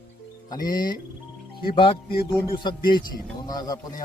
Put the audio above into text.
आणि ही बाग ती 2 दिवसात द्यायची म्हणून आज आपण.